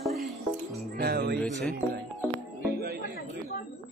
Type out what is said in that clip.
অনেকগুলো হরিণ রয়েছে।